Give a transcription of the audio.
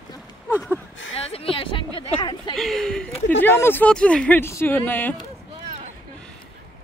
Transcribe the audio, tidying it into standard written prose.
That wasn't me. I was trying to get the ants. Did you almost fall through the bridge too, Anaya?